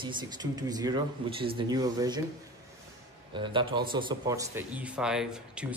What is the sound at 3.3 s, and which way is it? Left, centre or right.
Speech, centre.